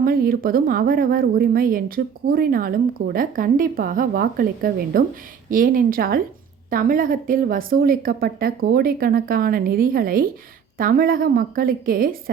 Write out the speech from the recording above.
இருப்பதும் அவரவர் உரிமை என்று கூறினாலும் கூட கண்டிப்பாக வாக்களிக்க வேண்டும். ஏனென்றால் தமிழகத்தில் வசூலிக்கப்பட்ட கோடிக்கணக்கான நிதிகளை தமிழக மக்களுக்கே.